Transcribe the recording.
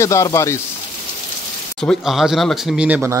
दार बारिश। तो भाई आज ना लक्ष्मी ने बनाया।